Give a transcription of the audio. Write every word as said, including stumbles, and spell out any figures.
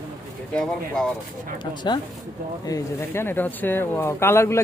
এটা আবার ফ্লাওয়ার আছে। আচ্ছা, এই যে দেখেন, এটা হচ্ছে কালারগুলো।